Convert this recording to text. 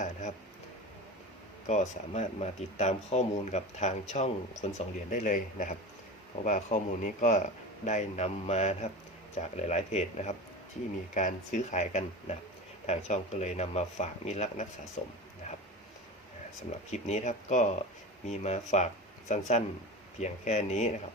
นะครับ ก็สามารถมาติดตามข้อมูลกับทางช่องคนสองเหรียญได้เลยนะครับ เพราะว่าข้อมูลนี้ก็ได้นำมานะครับจากหลาย ๆ เพจนะครับ ที่มีการซื้อขายกันนะครับ ทางช่องก็เลยนำมาฝากมิตรรักนักสะสมนะครับ สำหรับคลิปนี้ครับก็มีมาฝากสั้นๆเพียงแค่นี้นะครับ